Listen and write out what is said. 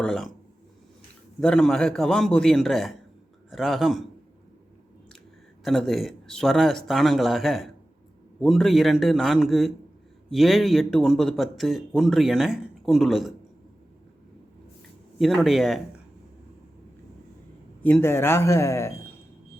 கொள்ளலாம். உதாரணமாக கவாம்போதி என்ற ராகம் தனது ஸ்வர ஸ்தானங்களாக 1 2 4 7 8 9 10 1 என கொண்டுள்ளது. இதனுடைய இந்த ராக.